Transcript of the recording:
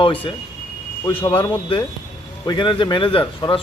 হয়েছে। ওই সভার মধ্যে ওইখানের যে ম্যানেজার সরাসরি।